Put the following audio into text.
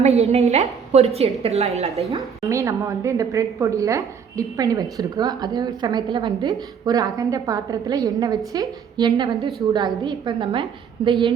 நம்ம எண்ணெயில் பொரித்து எடுத்துடலாம் எல்லாத்தையும். நம்ம வந்து இந்த ப்ரெட் பொடியில் டிப் பண்ணி வச்சுருக்கோம். அதே சமயத்தில் வந்து ஒரு அகன்ற பாத்திரத்தில் எண்ணெய் வச்சு எண்ணெய் வந்து சூடாகுது. இப்போ நம்ம இந்த